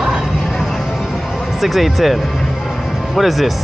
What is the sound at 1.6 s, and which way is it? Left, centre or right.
Speech, centre.